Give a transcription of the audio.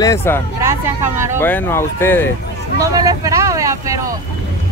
Esa. Gracias, camarón. Bueno, a ustedes. No me lo esperaba, vea, pero...